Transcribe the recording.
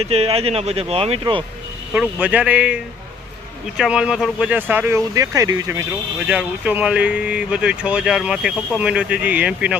છે આજના બજાર ભાવ. મિત્રો, થોડુંક બજારે ઊંચા માલમાં થોડુંક બજાર સારું એવું દેખાઈ રહ્યું છે મિત્રો. બજાર ઊંચો માલ એ બધો 6000 માથે ખપવા માંડ્યો છે. જે એમપીના.